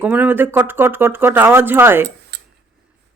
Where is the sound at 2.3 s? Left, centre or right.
Right.